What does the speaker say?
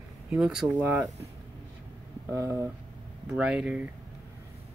He looks a lot brighter.